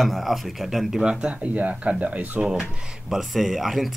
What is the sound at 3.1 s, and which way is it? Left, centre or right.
Speech, centre.